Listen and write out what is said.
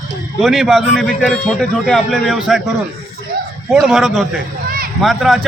दोन्ही बाजूने बिचारे छोटे छोटे आपले व्यवसाय करून पोट भरत होते. मात्र.